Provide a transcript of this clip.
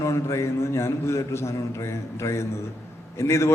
Try ചെയ്യുന്നത്, ഞാനും പുതിയതായിട്ടൊരു സാധനമാണ് ട്രൈ ചെയ്യുന്നത്. എന്നെ ഇതുപോലെ.